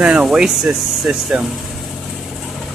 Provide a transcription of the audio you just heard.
An oasis system.